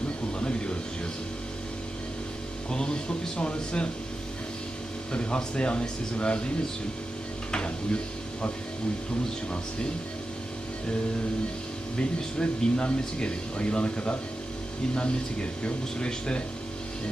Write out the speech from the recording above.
Kullanabiliyoruz cihazı. Kolonoskopi sonrası tabii hastaya anestezi verdiğimiz için, yani hafif uyuttuğumuz için hastayı belli bir süre dinlenmesi gerekiyor. Ayılana kadar dinlenmesi gerekiyor. Bu süreçte